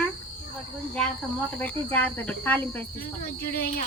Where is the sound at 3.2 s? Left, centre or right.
Left.